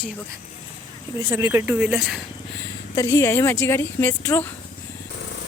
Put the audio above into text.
हे बघा, इकडे सगळीकडे टू व्हीलर. तर ही आहे माझी गाडी मेस्ट्रो.